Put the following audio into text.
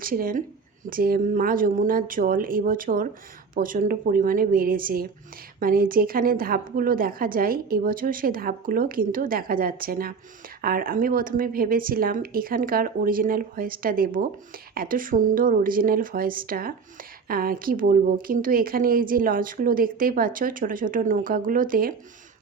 ছিলেন যে মা যমুনার জল এবছর প্রচণ্ড পরিমাণে বেড়েছে, মানে যেখানে ধাপগুলো দেখা যায় এবছর সে ধাপগুলো কিন্তু দেখা যাচ্ছে না। আর আমি প্রথমে ভেবেছিলাম এখানকার অরিজিনাল ভয়েসটা দেব, এত সুন্দর অরিজিনাল ভয়েসটা কি বলবো। কিন্তু এখানে এই যে লঞ্চগুলো দেখতেই পাচ্ছ, ছোট ছোট নৌকাগুলোতে।